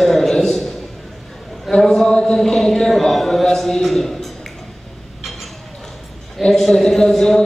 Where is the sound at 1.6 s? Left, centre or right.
Centre.